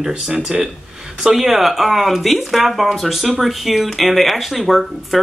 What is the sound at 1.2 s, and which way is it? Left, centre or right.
Speech, centre.